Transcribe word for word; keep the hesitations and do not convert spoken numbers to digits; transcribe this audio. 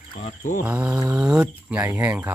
ปาดโถ เปิดใหญ่แห้งครับ